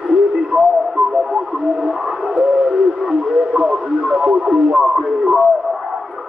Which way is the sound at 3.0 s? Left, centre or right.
Centre.